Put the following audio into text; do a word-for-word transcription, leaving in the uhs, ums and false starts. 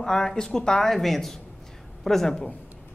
A escutar eventos. Por exemplo,